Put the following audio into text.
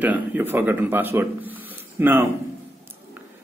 Your forgotten password. Now